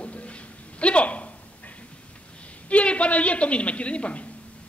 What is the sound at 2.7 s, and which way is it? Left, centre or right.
A woman's voice, left.